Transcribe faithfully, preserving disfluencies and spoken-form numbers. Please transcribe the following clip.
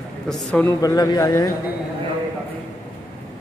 तो सोनू बल्ला भी आए हैं।